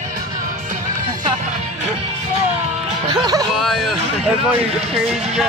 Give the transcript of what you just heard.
That's fucking crazy.